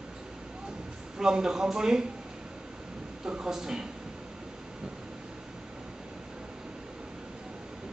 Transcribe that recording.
From the company to customer.